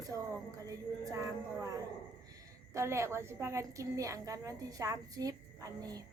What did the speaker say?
2 ก็ได้หยุด 3 เพราะว่า ตอนแรกว่าสิพากันกินเลี้ยงกันวันที่ 30 อันนี้